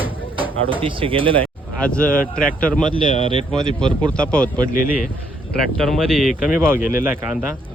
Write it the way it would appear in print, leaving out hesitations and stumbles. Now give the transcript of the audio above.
3800 गेलेला आहे. आज ट्रॅक्टरमधल्या रेटमध्ये भरपूर तफावत पडलेली आहे. ट्रॅक्टरमध्ये कमी भाव गेलेला आहे कांदा.